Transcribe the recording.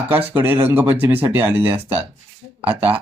आकाशकडे रंगपंचमीसाठी आलेले असतात. आता.